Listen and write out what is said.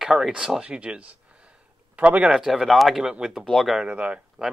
Curried sausages. Probably going to have to have an argument with the blog owner, though. They